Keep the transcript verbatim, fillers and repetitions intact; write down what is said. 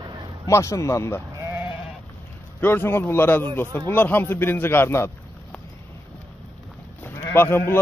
Maşınla da. Görürsünüz bunları əziz dostlar. Bunlar hamısı birinci qarnadır. Baxın bunlar.